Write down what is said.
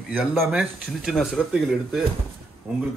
இது எல்லாமே சின்ன சின்ன சிரத்தைகள் எடுத்து உங்களுக்கு.